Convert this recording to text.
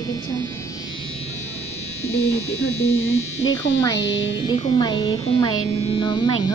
Bên trong. Đi kỹ thuật đi này. Đi khung mày nó mảnh.